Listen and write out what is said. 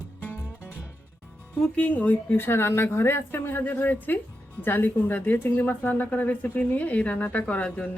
Cooking with পিউষা রান্নাঘরে আজকে আমি হাজির হয়েছি জালি কুমড়া দিয়ে চিংড়ি মাছ রান্না করার রেসিপি নিয়ে। এই রান্নাটা করার জন্য